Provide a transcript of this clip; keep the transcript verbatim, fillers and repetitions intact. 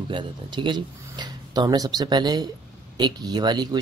कह देते हैं, ठीक है जी। तो हमने सबसे पहले एक ये वाली।